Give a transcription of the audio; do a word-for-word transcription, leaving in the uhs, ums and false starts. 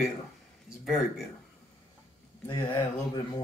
Bitter. It's very bitter. Need to add a little bit more.